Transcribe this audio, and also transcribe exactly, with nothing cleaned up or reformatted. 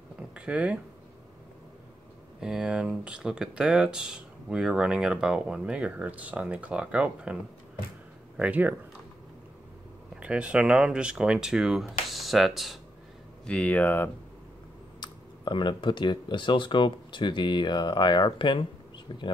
Okay, and look at that. We are running at about one megahertz on the clock out pin right here. Okay, so now I'm just going to set the, uh, I'm gonna put the oscilloscope to the uh, I R pin so we can have